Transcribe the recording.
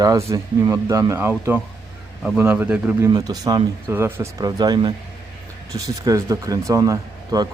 Razy, nim oddamy auto, albo nawet jak robimy to sami, to zawsze sprawdzajmy, czy wszystko jest dokręcone. Tu.